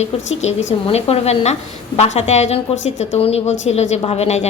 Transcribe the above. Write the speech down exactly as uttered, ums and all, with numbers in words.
করছি, কেউ কিছু মনে করবেন না, বাসাতে আয়োজন করছি তো। তো উনি বলছিল যে ভাবে নাই যে।